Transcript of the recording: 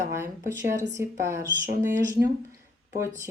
По черзі першу нижню, потім.